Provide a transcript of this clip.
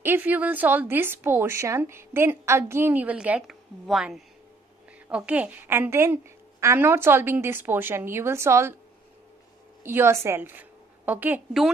If you will solve this portion, then again you will get 1. Okay, and then I'm not solving this portion, you will solve yourself. Okay, don't.